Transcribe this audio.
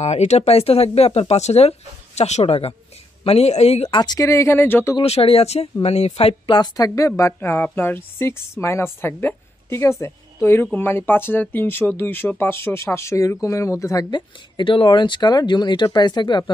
আর এটার প্রাইসটা থাকবে আপনার 5400 টাকা। মানে এই আজকের এখানে যতগুলো শাড়ি আছে মানে 5+ থাকবে, বাট আপনার 6- থাকবে, ঠিক আছে? তো এরকম মানে 5300, 200, 500, 700 এরকমের মধ্যে থাকবে। এটা হলো অরেঞ্জ কালার, যেমন এটার প্রাইস থাকবে আপনার।